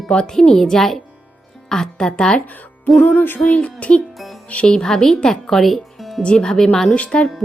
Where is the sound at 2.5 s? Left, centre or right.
Left.